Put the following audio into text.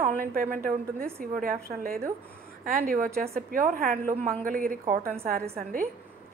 Online payment ఉంటుంది, COD option లేదు. And ఇవి వచ్చేసి pure handloom Mangalagiri cotton saris అండి.